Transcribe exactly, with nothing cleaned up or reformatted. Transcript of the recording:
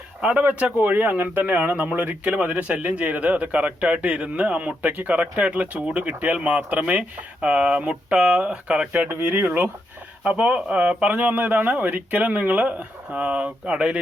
അടവെച്ച കോഴി അങ്ങനെ തന്നെയാണ്. നമ്മൾ ഒരിക്കലും അതിനെ ശല്യം ചെയ്യരുത്. അത് കറക്റ്റായിട്ട് ഇരുന്ന് ആ മുട്ടയ്ക്ക് കറക്റ്റായിട്ടുള്ള ചൂട് കിട്ടിയാൽ മാത്രമേ മുട്ട കറക്റ്റായിട്ട് വിരിയുള്ളൂ. അപ്പോൾ പറഞ്ഞു വന്ന ഇതാണ്, ഒരിക്കലും നിങ്ങൾ അടയിൽ.